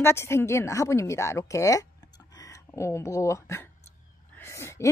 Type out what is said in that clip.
같이 생긴 화분입니다. 이렇게. 오, 무거워.